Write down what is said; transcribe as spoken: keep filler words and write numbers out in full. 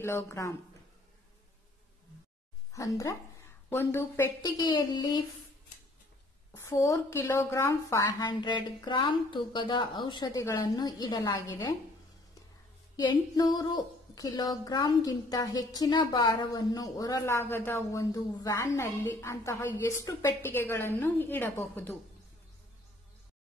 Kilogram. ಅಂದ್ರೆ ಒಂದು ಪೆಟ್ಟಿಗೆಯಲ್ಲಿ four kilogram five hundred gram ತೂಕದ ಔಷಧಿಗಳನ್ನು ಇಡಲಾಗಿದೆ. ಎಂಟುನೂರು ಕಿಲೋಗ್ರಾಂಗಿಂತ ಹೆಚ್ಚಿನ ಭಾರವನ್ನು ಹೊರಲಾಗದ ಒಂದು ವ್ಯಾನ್ನಲ್ಲಿ ಅಂತಹ ಎಷ್ಟು ಪೆಟ್ಟಿಗೆಗಳನ್ನು ಇಡಬಹುದು?